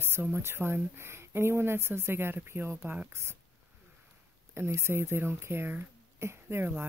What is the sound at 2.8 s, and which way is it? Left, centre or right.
Speech, centre.